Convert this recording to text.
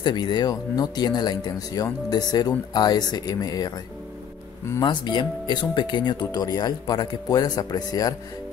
Este video no tiene la intención de ser un ASMR. Más bien es un pequeño tutorial para que puedas apreciar.